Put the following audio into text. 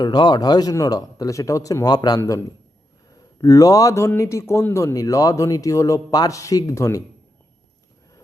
ঢ, ঢয় শূন্য র, তাহলে সেটা হচ্ছে মহাপ্রাণ ধ্বনি। ল ধ্বনিটি কোন ধ্বনি? ল ধ্বনিটি হলো পার্শ্বিক ধ্বনি।